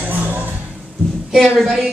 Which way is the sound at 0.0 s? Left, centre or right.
Right.